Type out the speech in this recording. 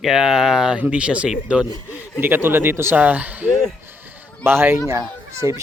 Kaya hindi siya safe doon. Hindi katulad dito sa bahay niya, safe.